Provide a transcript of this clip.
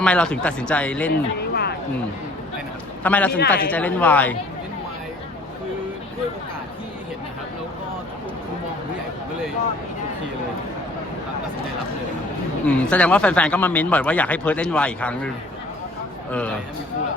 ทำไมเราถึงตัดสินใจเล่น อะไรนะครับ ทำไมเราถึงตัดสินใจเล่นวาย เล่นวายคือด้วยโอกาสที่เห็นนะครับ แล้วก็มุมมองของผู้ใหญ่ผมก็เลยโอเคเลยครับตัดสินใจรับเลยครับ แสดงว่าแฟนๆก็มาเม้นบ่อยว่าอยากให้เพิร์ธเล่นวายอีกครั้งหนึ่ง เออ มีคู่แล้ว